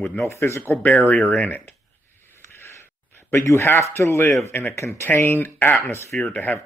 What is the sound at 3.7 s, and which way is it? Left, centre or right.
A man's voice, left.